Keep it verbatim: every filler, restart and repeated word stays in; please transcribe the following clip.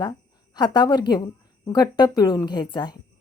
हातावर घेऊन घट्ट पिळून घ्यायचं आहे.